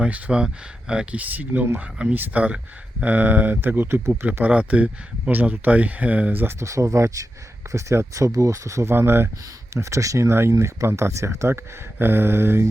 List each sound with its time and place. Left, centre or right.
0.0 s speech: centre
1.2 s speech: right
4.4 s speech: right
6.6 s speech: right
9.7 s speech: right